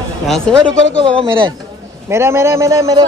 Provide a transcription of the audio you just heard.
यहाँ से रुको रुको बाबा, मेरा है, मेरा मेरा मेरा मेरा।